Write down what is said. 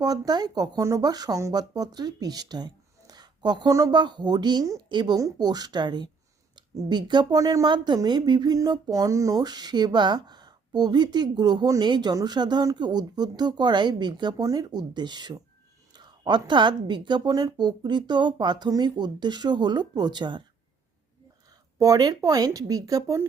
পর্দায়, কখনো বা সংবাদপত্রের পৃষ্ঠায়, কখনো বা হোর্ডিং এবং পোস্টারে। বিজ্ঞাপনের মাধ্যমে বিভিন্ন পণ্য, সেবা প্রভৃতি গ্রহণে জনসাধারণকে উদ্বুদ্ধ করাই বিজ্ঞাপনের উদ্দেশ্য। অর্থাৎ বিজ্ঞাপনের প্রকৃত ও প্রাথমিক উদ্দেশ্য হল প্রচার। পরের পয়েন্ট, বিজ্ঞাপন।